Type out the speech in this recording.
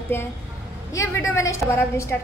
हैं। ये वीडियो मैंने 12 बजे स्टार्ट।